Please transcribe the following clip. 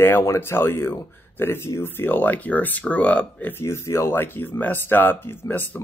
Today I want to tell you that if you feel like you're a screw up, if you feel like you've messed up, you've missed the